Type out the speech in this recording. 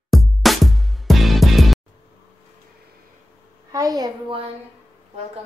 Hi everyone, welcome.